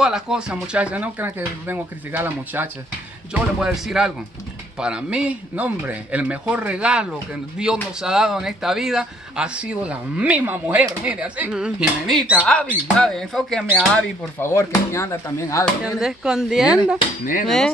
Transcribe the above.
Todas las cosas, muchachas, no crean que vengo a criticar a las muchachas. Yo les voy a decir algo. Para mí, no hombre, el mejor regalo que Dios nos ha dado en esta vida ha sido la misma mujer, mire, así. Jimenita, Abby, Abby, enfóqueme a Abby, por favor, que aquí anda también Abby. Que anda escondiendo. Mire, nena, no.